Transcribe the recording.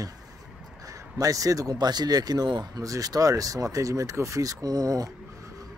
Mais cedo compartilhei aqui nos stories um atendimento que eu fiz com